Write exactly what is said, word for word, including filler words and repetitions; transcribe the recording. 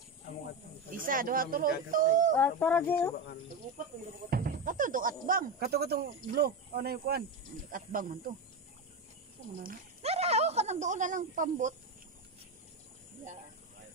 Isa, duha, tulo, ito. Ah, tara di. Kato do atbang. Kato katong blue. Ano yung kuan? Atbang man to. Nara, oh, kanang doon na lang pambot. Yeah.